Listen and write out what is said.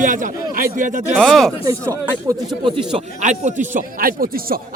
2000, I 2000, 2000, 2300, I 2500, 2500, I 2500, I 2500।